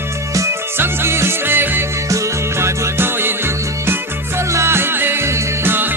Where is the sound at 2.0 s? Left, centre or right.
Right.